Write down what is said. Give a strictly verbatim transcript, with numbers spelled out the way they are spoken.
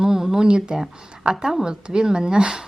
Ну, ну ніде. А там от він мене.